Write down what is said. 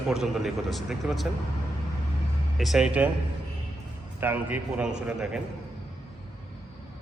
পর্যন্ত নিখুঁত আছে, দেখতে পাচ্ছেন। এই সাইডে টাঙ্কি পুরো অংশটা দেখেন।